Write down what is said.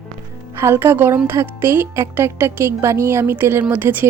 হালকা গরম থাকতেই একটা একটা কেক বানিয়ে আমি তেলের মধ্যে ছেড়ে।